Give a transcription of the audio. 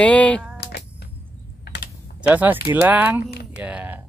Jos Mas Gilang. Ya.